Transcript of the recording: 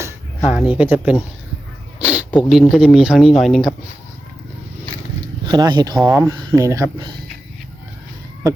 นี่ก็จะเป็น ปลูกดินก็จะมีทางนี้หน่อยนึงครับ คะน้าเห็ดหอมนี่นะครับ